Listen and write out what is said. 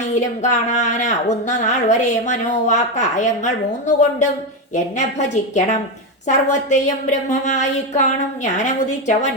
കാണാനാവുന്ന നാൾ വരെ മനോവാക്കായങ്ങൾ മൂന്നുകൊണ്ടും എന്നെ ഭജിക്കണം. സർവത്തെയും ബ്രഹ്മമായി കാണും ജ്ഞാനമുദിച്ചവൻ.